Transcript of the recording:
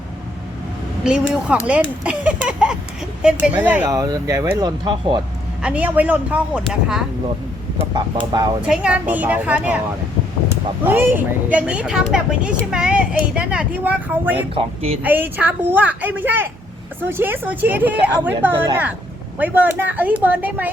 รีวิวของเล่น เล่นไป ไม่ เรื่อย ได้หรอกส่วนใหญ่ไว้ลนท่อหด อันนี้เอาไว้ลนท่อหดนะคะ ลนก็ปรับเบาๆ ใช้งานดีนะคะเนี่ย ปรับเบาๆ ปรับเบา เฮ้ย ก็ไม่ อย่างนี้ทำแบบไอ้นี่ใช่ไหมไอ้นั่นน่ะที่ว่าเขาไว้ เป็นของกิน ไอ้ชาบูอ่ะไอ้ยไม่ใช่ซูชิซูชิที่เอาไว้ burn อ่ะ ไว้ burn นะเอ้ย burn ได้ไหม